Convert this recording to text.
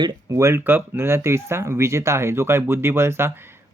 World cup 2023चा विजेता आहे, जो काही बुद्धिबळचा.